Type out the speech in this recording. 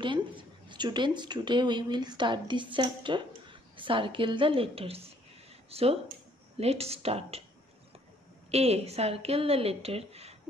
Students, today we will start this chapter, circle the letters. So let's start. A. Circle the letter.